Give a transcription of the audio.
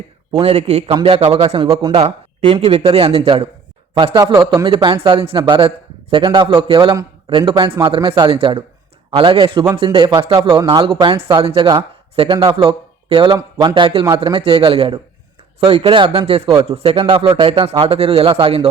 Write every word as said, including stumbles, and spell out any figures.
పునేరికి comeback అవకాశం ఇవ్వకుండా టీంకి విక్టరీ అందించాడు. ఫస్ట్ హాఫ్లో తొమ్మిది పాయింట్స్ సాధించిన భరత్ సెకండ్ హాఫ్లో కేవలం రెండు పాయింట్స్ మాత్రమే సాధించాడు. అలాగే శుభం షిండే ఫస్ట్ హాఫ్లో నాలుగు పాయింట్స్ సాధించగా సెకండ్ హాఫ్లో కేవలం వన్ ట్యాకిల్ మాత్రమే చేయగలిగాడు. సో ఇక్కడే అర్థం చేసుకోవచ్చు సెకండ్ హాఫ్లో టైటాన్స్ ఆట తీరు ఎలా సాగిందో.